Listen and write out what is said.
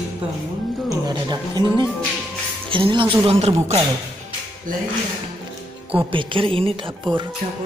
Bangun tuh. Ini nggak ada dapur. Ini langsung ruang terbuka loh. Lah iya. Kupikir ini dapur. Dapur.